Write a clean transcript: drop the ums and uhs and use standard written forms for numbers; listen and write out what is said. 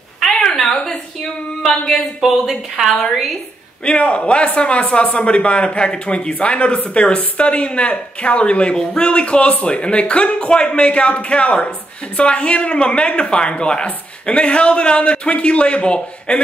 I don't know, this humongous bolded calories. You know, last time I saw somebody buying a pack of Twinkies, I noticed that they were studying that calorie label really closely, and they couldn't quite make out the calories. So I handed them a magnifying glass, and they held it on the Twinkie label, and